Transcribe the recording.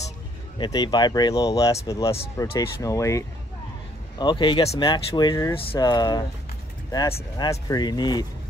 If they vibrate a little less with less rotational weight. Okay, you got some actuators. That's pretty neat.